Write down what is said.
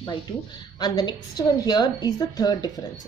By 2, and the next one here is the third difference.